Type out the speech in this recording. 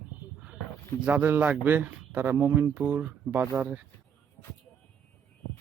যাদের লাগবে তারা মমিনপুর বাজার।